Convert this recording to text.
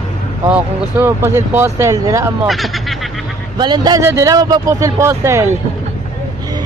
Oh, kung gusto mo pusil-pusil, dira mo. Valentine's Day, dira mo pag pusil-pusil.